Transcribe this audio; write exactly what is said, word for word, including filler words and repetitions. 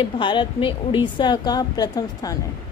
भारत में उड़ीसा का प्रथम स्थान है।